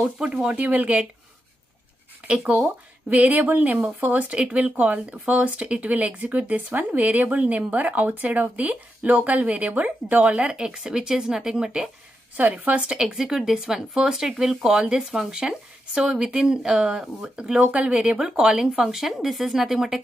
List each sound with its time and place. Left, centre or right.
0.0 s speech: centre
0.6 s speech: right
2.2 s speech: right
12.4 s speech: right
13.0 s speech: centre
17.6 s speech: right; by 20.0 s centre